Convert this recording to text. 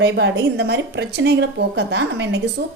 குறைபாடு, இந்த மாதிரி பிரச்சனைகளை போக்கத்தான் நம்ம இன்றைக்கி.